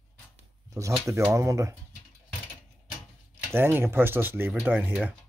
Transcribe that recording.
Does it have to be on, I wonder? Then you can push this lever down here.